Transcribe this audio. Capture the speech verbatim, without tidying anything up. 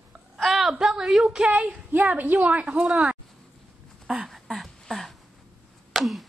Oh, Bella, are you okay? Yeah, but you aren't. Hold on. Uh, uh, uh. Mm.